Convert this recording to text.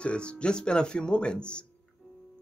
To just spend a few moments.